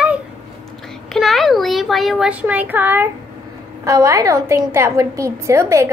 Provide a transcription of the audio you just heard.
Can I leave while you wash my car? Oh, I don't think that would be too big.